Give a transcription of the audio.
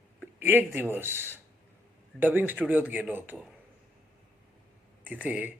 एक दिवस डबिंग स्टुडिओत गेलो होतो. तिथे.